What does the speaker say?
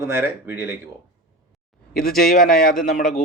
നേരെ വീഡിയോയിലേക്ക് പോകാം. ഇത് ചെയ്യുവാനായി ആദ്യം നമ്മുടെ